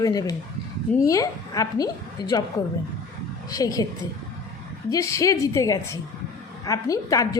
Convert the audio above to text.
নেবেন, নিয়ে আপনি জপ করবেন। সেই ক্ষেত্রে যে সে জিতে গেছে, আপনি তার।